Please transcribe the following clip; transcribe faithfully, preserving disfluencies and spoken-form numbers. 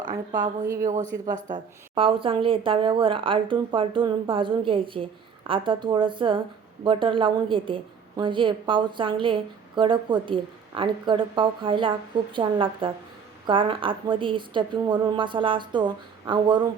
आणि पावही व्यवस्थित बसतात. पाव चांगले तव्यावर आलटून पालटून भाजून घ्यायचे. आता थोडंसं बटर लावून घेते, म्हणजे पाव चांगले कडक होतील आणि कडक पाव खायला खूप छान लागतात, कारण आतमध्ये स्टफिंग म्हणून मसाला असतो आणि वरून.